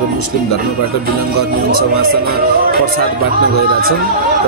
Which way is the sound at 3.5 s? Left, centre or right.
Left.